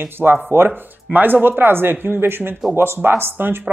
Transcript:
Lá fora, mas eu vou trazer aqui um investimento que eu gosto bastante para